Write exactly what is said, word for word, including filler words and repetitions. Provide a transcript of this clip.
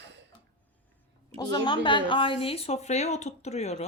O zaman ben Diyebiliriz. Aileyi sofraya oturtturuyorum.